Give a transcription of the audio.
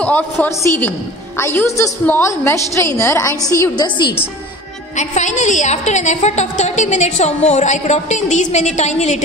Opt for sieving. I used a small mesh strainer and sieved the seeds. And finally, after an effort of 30 minutes or more, I could obtain these many tiny little